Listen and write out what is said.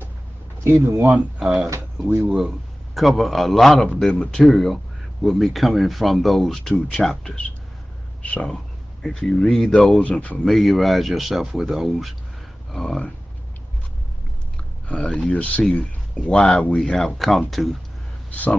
Either one, we will cover a lot of the material will be coming from those two chapters. So if you read those and familiarize yourself with those, you'll see why we have come to some.